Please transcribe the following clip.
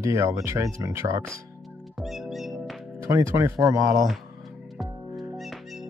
Deal, the tradesman trucks. 2024 model.